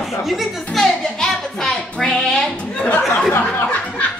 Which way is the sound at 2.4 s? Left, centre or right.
Centre.